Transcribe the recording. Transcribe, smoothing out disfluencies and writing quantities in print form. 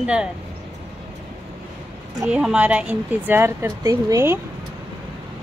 अंदर ये हमारा इंतजार करते हुए।